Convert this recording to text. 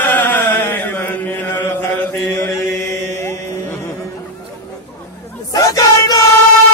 لمن من الخلق يريد. سكرت.